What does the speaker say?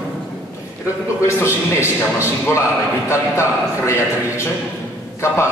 E da tutto questo si innesca una singolare vitalità creatrice capace.